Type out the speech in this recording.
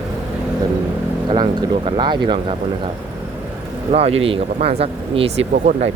เพิ่นกำลังขึ้นรถกันหลายพี่น้องครับนะครับ รออยู่นี่ก็ประมาณสัก20กว่าคนได้